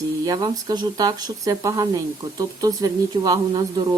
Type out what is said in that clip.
Я вам скажу так, що це поганенько. Тобто зверніть увагу на здоров'я.